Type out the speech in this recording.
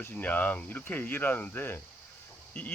양 이렇게 얘기를 하는데.